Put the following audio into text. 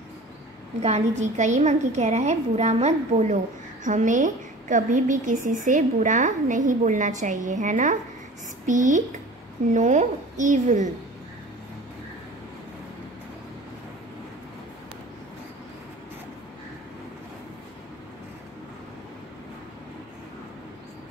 Gandhi ji का ये monkey कह रहा है बुरा मत बोलो, हमें कभी भी किसी से बुरा नहीं बोलना चाहिए, है ना। Speak no evil.